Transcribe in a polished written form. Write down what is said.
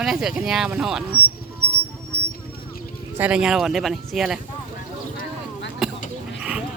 มันได้เสือกันยาวมันหอน ใส่ระยะร้อนได้บัดนี้เสียเลย